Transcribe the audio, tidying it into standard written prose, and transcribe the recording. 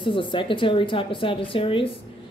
This is a secretary type of Sagittarius.